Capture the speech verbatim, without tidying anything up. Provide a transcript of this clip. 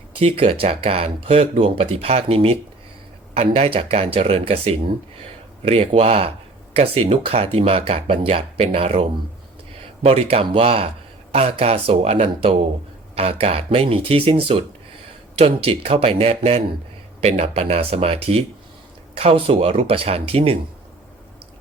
ที่เกิดจากการเพิกดวงปฏิภาคนิมิต อันได้จากการเจริญกสิณ เรียกว่ากสิณุคาติมากาศบัญญัติเป็นอารมณ์ บริกรรมว่า อากาโสอนันโต อากาศไม่มีที่สิ้นสุด จนจิตเข้าไปแนบแน่น เป็นอัปปนาสมาธิ เข้าสู่อรูปฌานที่หนึ่ง